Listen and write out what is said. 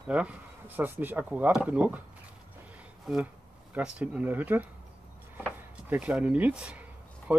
Ja, ist das nicht akkurat genug? Gast hinten an der Hütte. Der kleine Nils. Heute.